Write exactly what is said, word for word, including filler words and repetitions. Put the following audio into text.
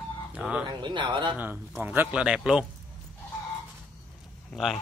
Đó. Ăn miếng nào hết đó. À, còn rất là đẹp luôn. Rồi.